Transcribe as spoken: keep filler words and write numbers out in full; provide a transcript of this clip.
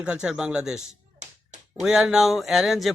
Agriculture Bangladesh. We are now arrange a.